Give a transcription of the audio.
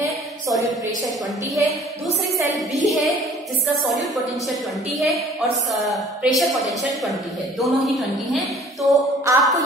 है, solute pressure 20 है। दूसरी सेल बी है जिसका सॉल्यूट पोटेंशियल 20 है और प्रेशर पोटेंशियल 20 है, दोनों ही 20 हैं। तो आपको